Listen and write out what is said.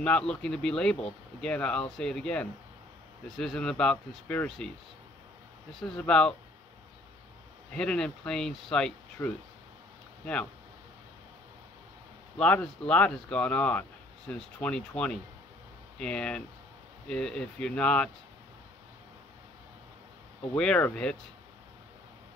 Not looking to be labeled. Again, I'll say it again. This isn't about conspiracies. This is about hidden in plain sight truth. Now, a lot has gone on since 2020, and if you're not aware of it,